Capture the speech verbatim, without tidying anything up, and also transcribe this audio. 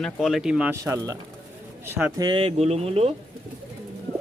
না, কোয়ালিটি মাশাআল্লাহ। সাথে গুলুমুলু।